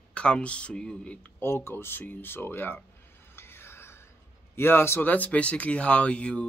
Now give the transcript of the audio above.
comes to you. It all goes to you. So yeah, so that's basically how you